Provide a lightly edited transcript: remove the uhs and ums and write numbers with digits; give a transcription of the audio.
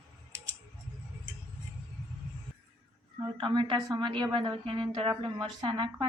હવે ટમેટાં સમાર્યા બાદ હવે તેની અંદર આપણે મરચાં નાખવાના.